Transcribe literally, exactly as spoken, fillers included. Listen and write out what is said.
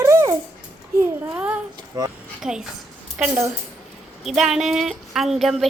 എടാ. ഗൈസ്, കണ്ടോ? ഇതാണ് അംഗം.